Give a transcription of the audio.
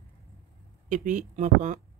Epi mwen pran.